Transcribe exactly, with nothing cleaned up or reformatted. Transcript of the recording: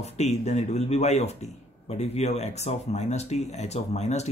Of t, then it will be y of t. But if you have x of minus t, h of minus t.